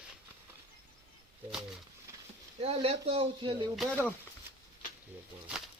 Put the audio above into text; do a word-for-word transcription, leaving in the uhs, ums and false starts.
એ લેતો આવું થેલી, ઉભા રહો.